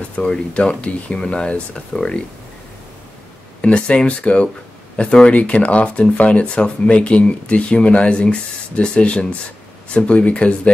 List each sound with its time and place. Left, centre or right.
0.2 s speech: left
3.6 s speech: left